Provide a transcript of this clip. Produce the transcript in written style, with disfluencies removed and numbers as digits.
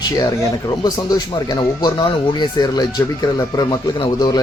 இருங்க. எனக்கு ரொம்ப சந்தோஷமா இருக்கு. ஏன்னா ஒவ்வொரு நாளும் ஊழியம் செய்யறல, ஜெபிக்கிறல, பிற மக்களுக்கு நான் உதவுறல.